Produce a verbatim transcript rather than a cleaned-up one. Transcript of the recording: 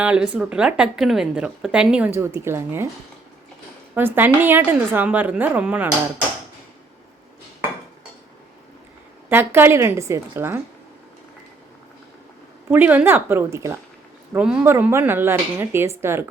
நாலு விசில் விட்டுலாம், டக்குன்னு வெந்துடும். இப்போ தண்ணி கொஞ்சம் ஊற்றிக்கலாங்க. கொஞ்சம் தண்ணியாட்டம் இந்த சாம்பார் இருந்தால் ரொம்ப நல்லாயிருக்கும். தக்காளி ரெண்டு சேர்த்துக்கலாம். புளி வந்து அப்புறம் ஊற்றிக்கலாம். ரொம்ப ரொம்ப நல்லா இருக்குங்க, டேஸ்ட்டாக இருக்கும்.